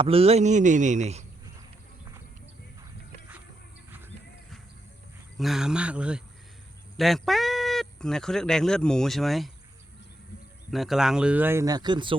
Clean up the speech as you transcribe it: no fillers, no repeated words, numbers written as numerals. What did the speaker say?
เลื้อยนี่นี่นี่นี่ งามมากเลย แดงแป๊ดนะเขาเรียกแดงเลือดหมูใช่ไหม นะกำลังเลื้อยนะขึ้นสูง